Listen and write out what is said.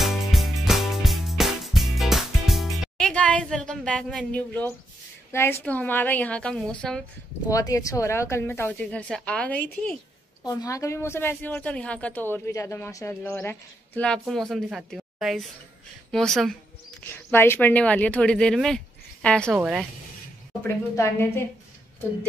Hey guys, welcome back my new vlog. Guys तो हमारा यहाँ का मौसम बहुत ही अच्छा हो रहा है। कल मैं ताऊ जी घर से आ गई थी और वहाँ का भी मौसम ऐसे हो रहा था और यहाँ का तो और भी ज़्यादा माशाअल्लाह हो रहा है। चलो आपको मौसम दिखाती हूँ। गाइस मौसम बारिश पड़ने वाली है थोड़ी देर में, ऐसा हो रहा है। कपड़े भी उतारने थे तो।